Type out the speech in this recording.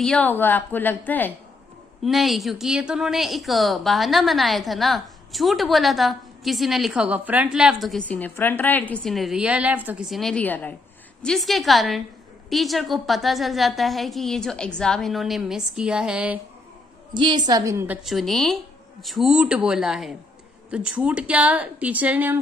दिया होगा आपको लगता है? नहीं, क्योंकि ये तो उन्होंने एक बहाना बनाया था ना, झूठ बोला था। किसी ने लिखा होगा फ्रंट लेफ्ट तो किसी ने फ्रंट राइट, किसी ने रियर लेफ्ट तो किसी ने रियर राइट, जिसके कारण टीचर को पता चल जाता है कि ये जो एग्जाम इन्होंने मिस किया है ये सब इन बच्चों ने झूठ बोला है। तो झूठ क्या टीचर ने।